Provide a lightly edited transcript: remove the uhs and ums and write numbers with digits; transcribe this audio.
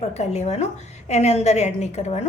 કાઢી લેવાનું, એને અંદર એડ નહીં કરવાનું.